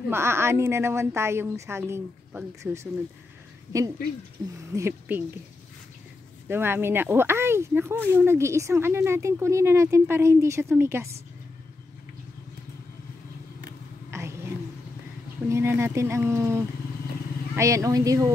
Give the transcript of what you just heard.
Maaani na naman tayong saging pag susunod. Hindi pig. Dumami na. Oh, ay! Naku, yung nag-iisang ano natin, kunin na natin para hindi siya tumigas. Ayan. Kunin na natin ang... Ayan, oh, hindi ho.